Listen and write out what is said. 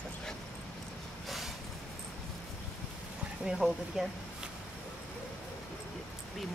Let me hold it again. Be